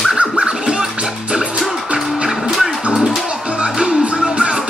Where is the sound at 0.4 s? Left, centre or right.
Right.